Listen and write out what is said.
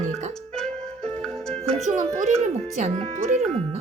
아닐까? 곤충은 뿌리를 먹나?